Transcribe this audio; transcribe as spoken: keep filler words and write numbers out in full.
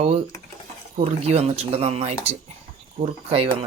കുറുകി വന്നിട്ടുണ്ട്, നന്നായിട്ട് കുറുക്കായി വന്നിട്ടുണ്ട്.